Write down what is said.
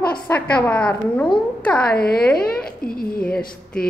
Vas a acabar nunca, ¿eh? Y este.